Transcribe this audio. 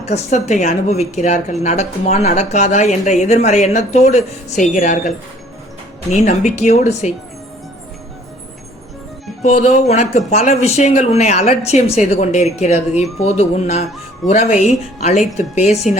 கஷ்டத்தை அனுபவிக்கிறார்கள். நடக்குமா நடக்காதா என்ற எதிர்மறை எண்ணத்தோடு செய்கிறார்கள். நீ நம்பிக்கையோடு செய். இப்போதோ உனக்கு பல விஷயங்கள் உன்னை அலட்சியம் செய்து கொண்டிருக்கிறது. இப்போது உன் உறவை அழைத்து பேசினால்.